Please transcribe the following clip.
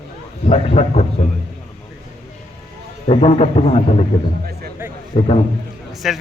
স্বাক্ষর করছেন। এখানকার ঠিকানাটা লিখে দেন এখান।